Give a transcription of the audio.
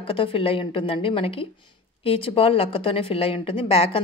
లక్కతో fill అయి ఉంటుందండి. మనకి ఈచ్ బాల్ లక్కతోనే ఫిల్ అయి ఉంటుంది. బ్యాక్.